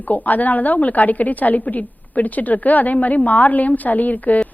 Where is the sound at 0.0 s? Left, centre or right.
Left.